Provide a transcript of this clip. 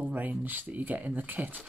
Range that you get in the kit.